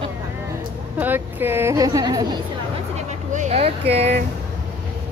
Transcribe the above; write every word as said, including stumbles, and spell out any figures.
Oke. Selamat lima dua ya. Oke.